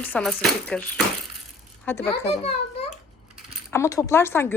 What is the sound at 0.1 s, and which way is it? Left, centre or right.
A woman's voice, centre.